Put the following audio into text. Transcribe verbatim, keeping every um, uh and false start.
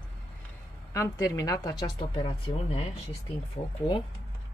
Am terminat această operațiune și sting focul.